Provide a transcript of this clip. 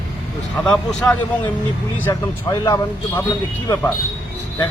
তো সাদা পোশাক এবং এমনি পুলিশ একদম 6 লাখ। আমি তো ভাবলাম যে কী ব্যাপার।